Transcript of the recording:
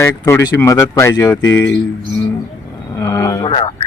एक थोडीशी मदत पाहिजे होती. बोला.